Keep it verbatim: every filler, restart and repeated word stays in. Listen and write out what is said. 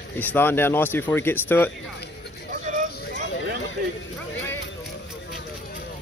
He's slowing down nicely before he gets to it.